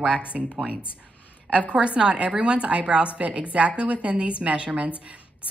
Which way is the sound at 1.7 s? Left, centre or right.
Right.